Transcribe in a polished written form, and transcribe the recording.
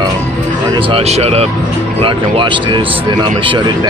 I guess I shut up when I can watch this, then I'm gonna shut it down.